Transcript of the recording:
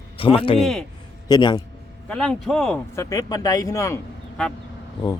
เขามักกัน ตอนนี้ เฮ็ดหยัง กำลังโชว์สเต็ปบันไดพี่น้องครับ โอ้